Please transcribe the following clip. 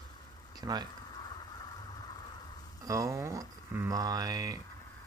Can I? Oh my.